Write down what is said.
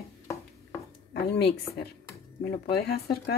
Al mixer. ¿Me lo puedes acercar?